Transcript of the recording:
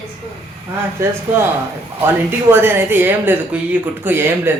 చేసుకో. వాళ్ళ ఇంటికి పోతేనైతే ఏం లేదు, కుయ్యి కుట్టుకు ఏం లేదు.